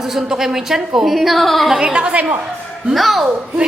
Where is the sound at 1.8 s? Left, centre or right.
Centre.